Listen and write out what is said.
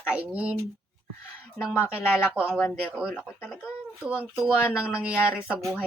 Kaingin. Nang makilala ko ang Wonder Oil, ako talagang tuwang-tuwa nang nangyayari sa buhay.